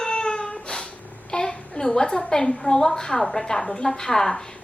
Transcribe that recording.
เอ๊ะ หรือว่าจะเป็นเพราะว่าข่าวประกาศลดราคา